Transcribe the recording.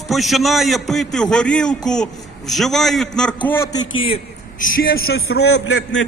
Починає пити горілку, вживають наркотики, ще щось роблять не.